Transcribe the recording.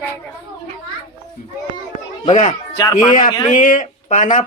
बघा, ही चार पानं घ्या. आपली पाना.